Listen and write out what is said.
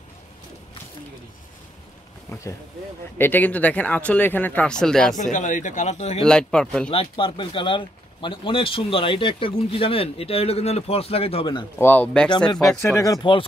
ওকে, এটা কিন্তু দেখেন আঁচলে এখানে টার্সেল দেয়া আছে। কালার, এটা কালারটা দেখেন, light purple, light purple colour, মানে অনেক সুন্দর। আর এটা একটা গুণ কি জানেন, এটা হলো কিন্তু ফলস লাগাইতে হবে না। Wow, back side back side এখানে ফলস।